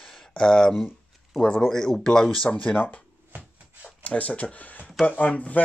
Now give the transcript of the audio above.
Whether or not it will blow something up, etc. But I'm